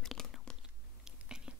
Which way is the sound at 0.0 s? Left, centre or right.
Centre.